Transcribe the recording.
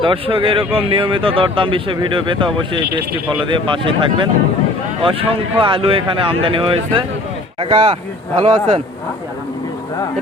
দর্শক, এরকম নিয়মিত দরদাম বিষয়ে ভিডিও পেতে অবশ্যই এই পেজটি ফলো দিয়ে পাশে থাকবেন। অসংখ্য আলু এখানে আমদানি হয়েছে। কাকা ভালো আছেন?